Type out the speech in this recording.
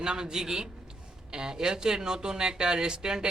নাম জিগি। এ হচ্ছে নতুন একটা রেস্টুরেন্টে।